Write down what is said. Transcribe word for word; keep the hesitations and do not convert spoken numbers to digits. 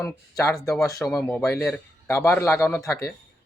Charge দেওয়ার সময় মোবাইলের কাভার লাগানো থাকে।